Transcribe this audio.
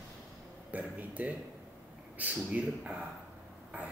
Permite subir a